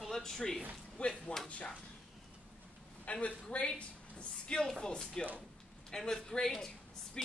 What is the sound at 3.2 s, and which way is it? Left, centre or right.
Speech, left.